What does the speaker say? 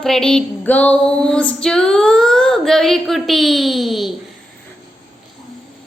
Credit goes to Gowrikutty.